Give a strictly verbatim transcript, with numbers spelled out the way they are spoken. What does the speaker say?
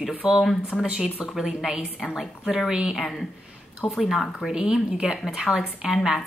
Beautiful. Some of the shades look really nice and like glittery and hopefully not gritty. You get metallics and mattes.